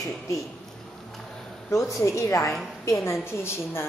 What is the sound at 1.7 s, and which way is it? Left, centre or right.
Speech, left.